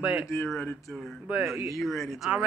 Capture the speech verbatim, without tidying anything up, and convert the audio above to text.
But we did run into her. But no, you ran into her.